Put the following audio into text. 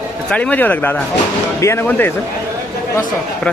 चाळीमध्ये होता का दादा? बियाणं कोणतं याचं?